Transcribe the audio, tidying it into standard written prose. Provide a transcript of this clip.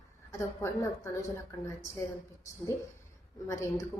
అదొక పాయింట్ నాకు తనుజలో అక్కడ నచ్చలేదు అనిపించింది. మరి ఎందుకు.